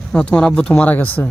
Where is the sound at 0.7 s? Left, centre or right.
Left.